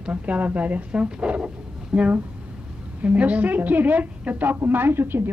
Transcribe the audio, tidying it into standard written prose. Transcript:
Aquela variação? Não. Eu sem querer, eu toco mais do que deu.